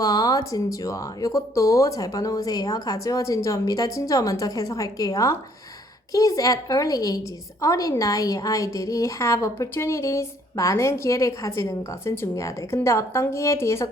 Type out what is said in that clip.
진주어. 요것도 잘 봐놓으세요. 가주어, 진주어입니다. 진주어 먼저 해석할게요. Kids at early ages. 어린 나이의 아이들이 have opportunities. 많은 기회를 가지는 것은 중요하대. 근데 어떤 기회? 뒤에서.